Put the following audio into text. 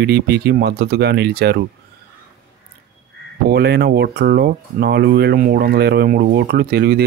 టీడీపీకి మద్దతుగా నిలిచారు. పోలైన ఓట్లలో 4,323 ఓట్లు.